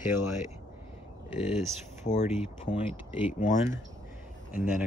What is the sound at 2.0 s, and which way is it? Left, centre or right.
Speech, left.